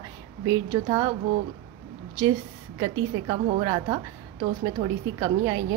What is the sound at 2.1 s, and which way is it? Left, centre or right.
A woman's voice, centre.